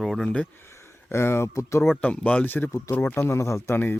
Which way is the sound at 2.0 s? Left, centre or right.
Centre.